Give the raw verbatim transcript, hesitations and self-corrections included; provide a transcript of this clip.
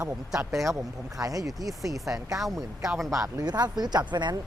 ครับผมจัดไปเลยครับผมผมขายให้อยู่ที่ สี่แสนเก้าหมื่นเก้าพัน บาท หรือถ้าซื้อจัดไฟแนนซ์